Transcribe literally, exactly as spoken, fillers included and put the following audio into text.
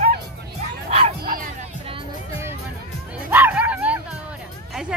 Con el calor que hacía, arrastrándose, y bueno, le dio el tratamiento ahora. A ella.